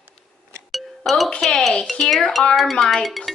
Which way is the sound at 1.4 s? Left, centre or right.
Centre.